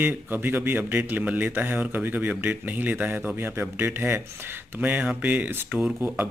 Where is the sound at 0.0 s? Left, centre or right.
Right.